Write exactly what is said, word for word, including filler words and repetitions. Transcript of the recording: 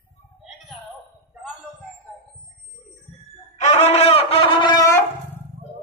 क्यों घूम रहे हो, क्यों घूम रहे हो?